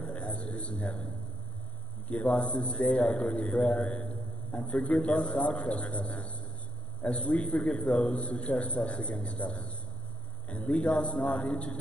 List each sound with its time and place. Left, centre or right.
0.0 s a sound: left
2.0 s a man's voice: left
4.0 s a man's voice: left